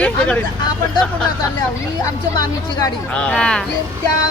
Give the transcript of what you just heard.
पंढरपूरला चालले आहो. ही आमच्या मामीची गाडी. हा. त्या.